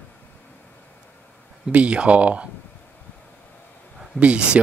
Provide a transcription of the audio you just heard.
米雨，米。